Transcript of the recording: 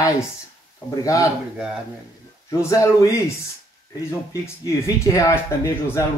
Muito obrigado. Muito obrigado, meu amigo. José Luiz fez um pix de R$ 20 também, José Luiz.